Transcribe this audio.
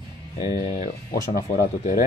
όσον αφορά το τερέν.